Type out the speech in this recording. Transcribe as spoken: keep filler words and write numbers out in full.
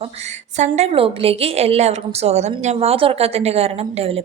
Sunday വ്ളോഗിലേക്ക് എല്ലാവർക്കും സ്വാഗതം. ഞാൻ വാ തുറക്കാത്തതിന്റെ കാരണം രാവിലെ.